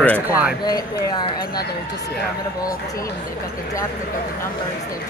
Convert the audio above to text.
To climb. Yeah, they are another just formidable team. They've got the depth, they've got the numbers, they've